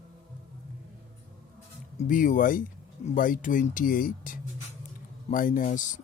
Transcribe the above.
By by 28 minus.